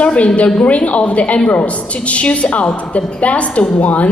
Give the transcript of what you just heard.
Observing the grain of the embryos to choose out the best one.